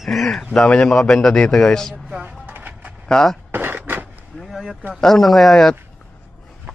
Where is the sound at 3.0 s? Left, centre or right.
Centre.